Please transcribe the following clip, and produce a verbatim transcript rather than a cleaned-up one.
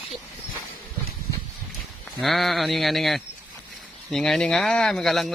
อ่านี่ไงนี่ไง นี่ไงนี่ไงมันกำลัง